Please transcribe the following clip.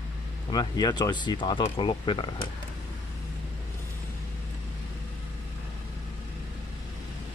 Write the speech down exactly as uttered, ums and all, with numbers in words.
咁咧，而家再試打多個碌俾大家睇。